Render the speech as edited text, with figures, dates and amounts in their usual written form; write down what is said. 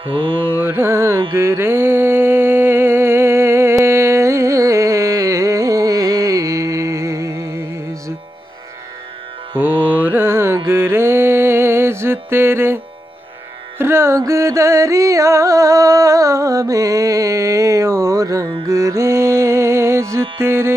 ओ रंग रेज़, ओ रंग रेज़ तेरे रंग दरिया में, ओ रंग रेज़ तेरे।